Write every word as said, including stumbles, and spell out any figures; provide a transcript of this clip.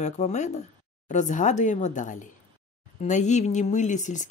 Аквамена? Розгадуємо далі. Наївні милі сільські.